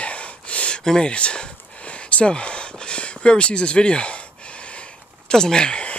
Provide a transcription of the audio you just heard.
We made it. So, whoever sees this video, doesn't matter.